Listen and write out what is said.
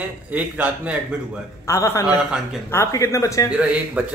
एक रात में एडमिट हुआ है आगा खान के अंदर। आपके कितने बच्चे हैं? मेरा एक बच्चा।